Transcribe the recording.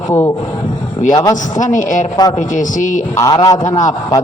వ్యవస్థని ఏర్పాటు చేసి ఆరాధనా.